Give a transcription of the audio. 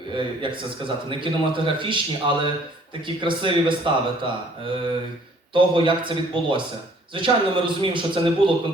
як це сказати, не кінематографічні, але такі красиві вистави того, як це відбулося. Звичайно, ми розуміємо, що це не було.